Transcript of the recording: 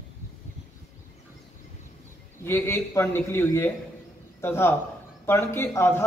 ये एक पर्ण निकली हुई है तथा पर्ण के आधार।